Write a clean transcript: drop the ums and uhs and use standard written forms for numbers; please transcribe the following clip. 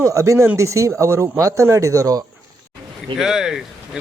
ಅಭಿನಂದಿಸಿ ಅವರು ಮಾತನಾಡಿದರು. ಈಗ.